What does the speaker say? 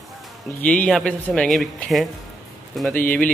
यही यहाँ पे सबसे महंगे बिकते हैं, तो मैं तो ये भी।